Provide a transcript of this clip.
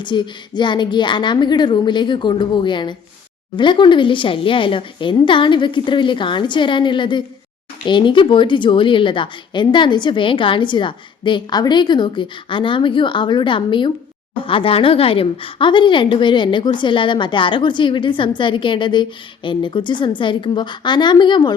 ജാനകിയെ അനാമികയുടെ റൂമിലേക്ക് കൊണ്ടുപോവുകയാണ്. ഇവളെ കൊണ്ട് വലിയ ശല്യമായല്ലോ. എന്താണ് ഇവക്ക് ഇത്ര വലിയ കാണിച്ചു തരാനുള്ളത്? എനിക്ക് പോയിട്ട് ജോലിയുള്ളതാ. എന്താന്ന് വെച്ചാൽ വേഗം കാണിച്ചതാ. ദേ അവിടേക്ക് നോക്ക്, അനാമികയും അവളുടെ അമ്മയും. അതാണോ കാര്യം? അവർ രണ്ടുപേരും എന്നെക്കുറിച്ചല്ലാതെ മറ്റാരെക്കുറിച്ച് ഈ വീട്ടിൽ സംസാരിക്കേണ്ടത്? എന്നെക്കുറിച്ച് സംസാരിക്കുമ്പോൾ അനാമിക മോൾ.